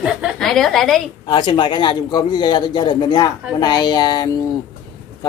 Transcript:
Hai đứa lại đi. Xin mời cả nhà dùng cơm với gia đình mình nha. Bữa nay.